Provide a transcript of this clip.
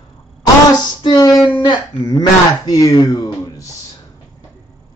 Auston Matthews.